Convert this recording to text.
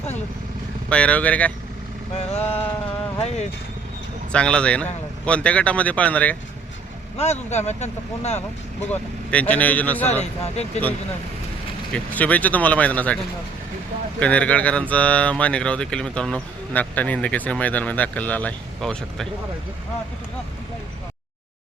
चांगलं. पायरा वगैरे काय? पहिला आहे. चांगलाच आहे ना? चांगला. कोणत्या गटामध्ये पळणार आहे काय? नाही अजून काय माहित, त्यांचा फोन नाही आला, बघू आता. त्यांच्या नियोजन असणार. हा, त्यांच्या नियोजन आहे. ओके, शुभेच्छा तुम्हाला मैदानासाठी. धन्यवाद. कनेरगडकरांचा माणिकराव देखील मित्रांनो नागठाणे हिंदकेसरी मैदानामध्ये दाखल झाला आहे, पाहू शकताय. हा, तिकडे.